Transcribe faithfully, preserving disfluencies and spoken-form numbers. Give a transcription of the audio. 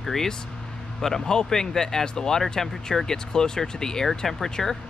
Degrees. But I'm hoping that as the water temperature gets closer to the air temperature,